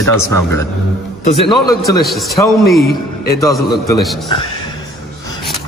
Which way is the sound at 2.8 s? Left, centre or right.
Left.